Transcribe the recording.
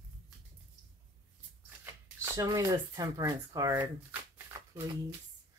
Show me this Temperance card, please.